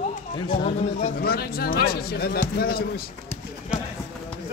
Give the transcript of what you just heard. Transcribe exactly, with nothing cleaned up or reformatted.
Benim şarjım bitirdim. Güzel maç geçirdim. Ben kaçırmış.